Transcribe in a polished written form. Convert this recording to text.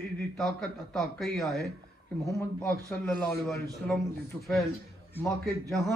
ايڏي طاقت عطا ڪئي آهي ڪه محمد پاڪ صلي الله عليه وسلم جي طفيل مان کي جهان.